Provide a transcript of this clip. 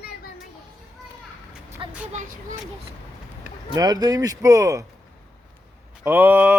Bana geç. Amca ben şuradan geç. Neredeymiş bu? Aa.